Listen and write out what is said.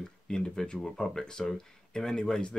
the individual republics. So in many ways,